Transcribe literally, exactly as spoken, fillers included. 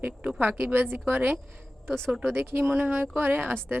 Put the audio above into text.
একটু ফাঁকিবাজি করে, তো ছোট দেখি মনে হয় করে। আস্তে।